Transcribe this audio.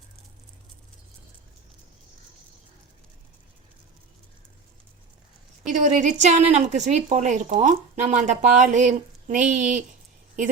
இது ஒரு ரிச்சான நமக்கு ஸ்வீட் போல் இருக்கும். நம்ம அந்த பால், நெய் இது.